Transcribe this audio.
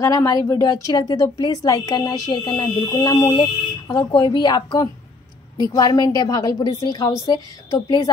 अगर हमारी वीडियो अच्छी लगती है तो प्लीज़ लाइक करना, शेयर करना बिल्कुल ना भूलें। अगर कोई भी आपका रिक्वायरमेंट है भागलपुरी सिल्क हाउस से तो प्लीज़।